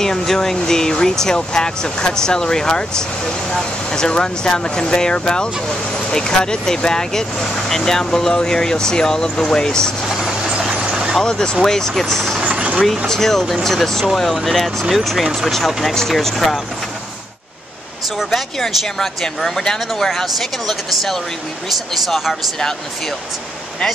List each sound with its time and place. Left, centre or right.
0.0 s speech: centre
10.0 s vehicle: centre
11.2 s speech: centre
12.4 s vehicle: right
12.8 s speech: centre
18.3 s speech: centre